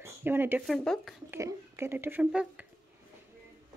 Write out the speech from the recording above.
You want a different book? Okay, get a different book.